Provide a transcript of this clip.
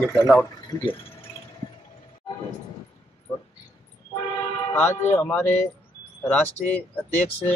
आज हमारे राष्ट्रीय अध्यक्ष।